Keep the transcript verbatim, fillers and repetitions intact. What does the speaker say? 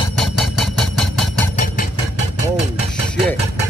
Holy shit.